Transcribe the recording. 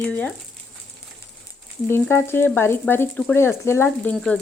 घेऊया. डिंकाचे बारीक बारीक तुकडे असलेलाच डिंक.